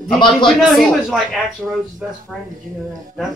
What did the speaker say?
Did you know he was like Axl Rose's best friend? Did you know that?